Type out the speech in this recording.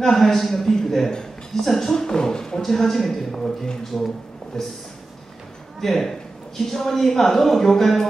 が配信のピークで、実はちょっと落ち始めているのが現状です。で、非常に、どの業界も